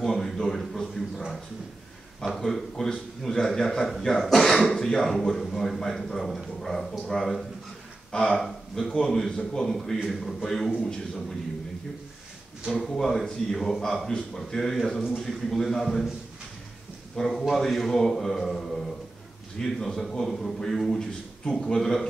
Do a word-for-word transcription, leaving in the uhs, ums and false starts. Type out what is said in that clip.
Виконують договір про співпрацю, а ко- корис... ну, я, я так, я, це я говорю, ви маєте право не попра- поправити, а виконують закон України про пайову участь забудівників, порахували ці його А плюс квартири, я забув, які були надані, порахували його е, згідно закону про пайову участь ту квадратуру.